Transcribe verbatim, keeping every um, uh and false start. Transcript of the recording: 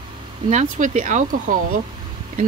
And that's with the alcohol. And